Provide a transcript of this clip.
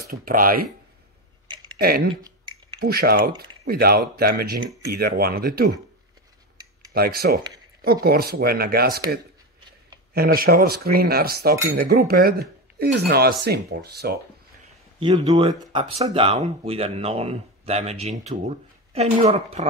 To pry and push out without damaging either one of the two, like so. Of course, when a gasket and a shower screen are stuck in the grouphead, it is not as simple. So you'll do it upside down with a non-damaging tool, and you are